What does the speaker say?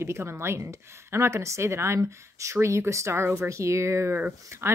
To become enlightened. I'm not going to say that I'm Sri Yuka Star over here, or I'm